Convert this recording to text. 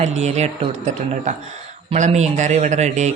മല്ലിയില ഇട്ട് കൊടുത്തിട്ടുണ്ട് കേട്ടോ. നമ്മളെ മീൻ കറി ഇവിടെ റെഡി ആയി.